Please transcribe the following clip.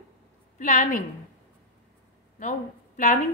Planning. Now, planning.